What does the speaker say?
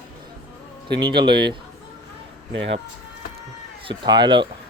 ทีนี้ก็เลย เนี่ยครับ สุดท้ายแล้ว